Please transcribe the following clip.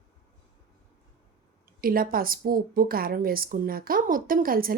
ఇలా పసుపు, ఉప్పు, కారం వేసుకున్నాక మొత్తం కలిసేలా.